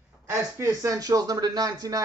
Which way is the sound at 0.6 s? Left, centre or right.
Right.